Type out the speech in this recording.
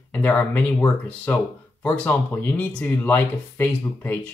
And there are many workers. So, for example, you need to like a Facebook page.